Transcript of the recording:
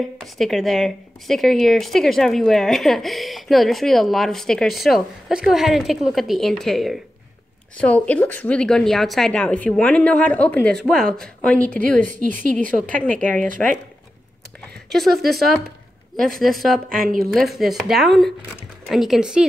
Sticker there, sticker here, stickers everywhere. No, there's really a lot of stickers. So let's go ahead and take a look at the interior. So it looks really good on the outside. Now, if you want to know how to open this, well, all you need to do is, you see these little Technic areas, right? Just lift this up, lift this up, and you lift this down, and you can see